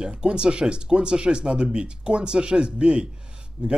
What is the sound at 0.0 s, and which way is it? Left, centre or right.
Speech, right.